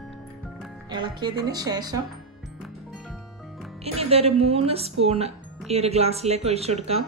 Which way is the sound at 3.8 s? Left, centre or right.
Centre.